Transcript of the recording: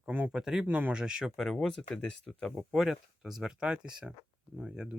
Кому потрібно, може що перевозити десь тут або поряд, то звертайтеся. Ну, я думаю.